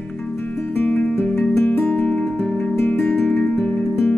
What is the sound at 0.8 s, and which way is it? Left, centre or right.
Music, left.